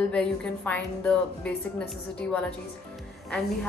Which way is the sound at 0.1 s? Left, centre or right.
Centre.